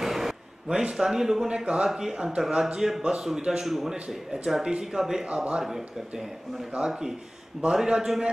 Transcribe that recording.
वहीं स्थानीय लोगों ने कहा कि अंतर्राज्यीय बस सुविधा शुरू होने से HRTC का वे आभार व्यक्त करते हैं। उन्होंने कहा कि बाहरी राज्यों में